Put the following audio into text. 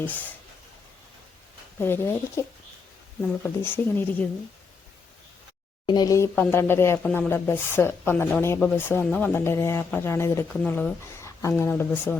ഇപ്പോൾ വരുമായിരിക്കും, നമ്മൾ പ്രതീക്ഷ ഇങ്ങനെ ഇരിക്കുന്നു. ഫൈനലി 12:30 ആയപ്പോൾ നമ്മുടെ ബസ്, 12 മണിയായപ്പോൾ ബസ് വന്നു. 12:30 ആയപ്പോഴാണ് ഇതെടുക്കുന്നുള്ളത്. അങ്ങനെ നമ്മുടെ ബസ്.